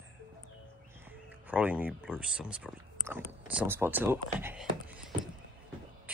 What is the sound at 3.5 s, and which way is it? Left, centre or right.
Speech, centre.